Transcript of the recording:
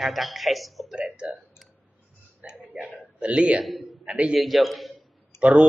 ហៅថា case operator ណាយ៉ាងពលាអានេះយើងយកព្រម។